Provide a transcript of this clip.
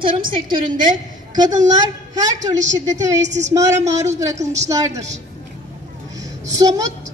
Tarım sektöründe kadınlar her türlü şiddete ve istismara maruz bırakılmışlardır. Somut